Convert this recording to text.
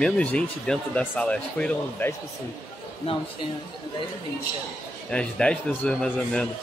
Menos gente dentro da sala, acho que foram 10 pessoas. Não, tinha 10, 20. Umas 10 pessoas mais ou menos.